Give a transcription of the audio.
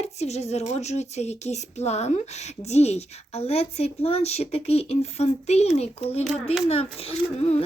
Вже зароджується якийсь план дій, але цей план ще такий інфантильний, коли людина, ну,